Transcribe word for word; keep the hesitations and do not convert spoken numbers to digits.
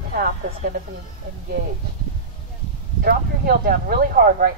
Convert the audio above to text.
Calf is gonna be engaged. Drop your heel down really hard right